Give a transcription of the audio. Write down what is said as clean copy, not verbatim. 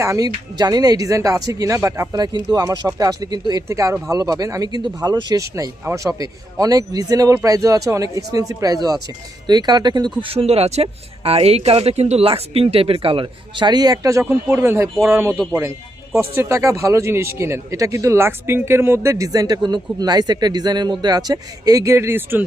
আমি জানি না এই ডিজাইনটা আছে কিনা, বাট আপনারা কিন্তু আমার শপে আসলে কিন্তু এর থেকে আরও ভালো পাবেন। আমি কিন্তু ভালো শেষ নাই আমার শপে, অনেক রিজনেবল প্রাইসও আছে, অনেক এক্সপেন্সিভ প্রাইসও আছে। তো এই কালারটা কিন্তু খুব সুন্দর আছে। আর এই কালারটা কিন্তু লাক্স পিঙ্ক টাইপের কালার। শাড়ি একটা যখন পরবেন ভাই, পরার মতো পরেন, কষ্টের টাকা ভালো জিনিস কিনেন। এটা কিন্তু লাক্স পিঙ্কের মধ্যে ডিজাইনটা কিন্তু খুব নাইস একটা ডিজাইনের মধ্যে আছে। এই গ্রেডের স্টোন।